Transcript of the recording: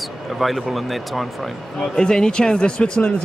available in that time frame. Is there any chance that Switzerland is